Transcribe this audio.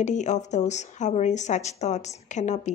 Of those harboring such thoughts cannot be